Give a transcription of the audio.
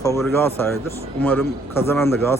Favori Galatasaray'dır. Umarım kazanan da Galatasaray.